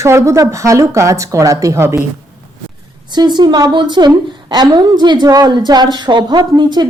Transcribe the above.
সর্বদা ভালো কাজ করাতে হবে। শ্রী শ্রী মা বলছেন, এমন যে জল যার স্বভাব নিচে।